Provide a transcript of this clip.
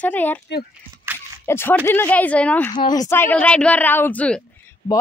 छ र यार। ए छोडिदिनु गाइस होइन, साइकल राइड गरेर आउँछु।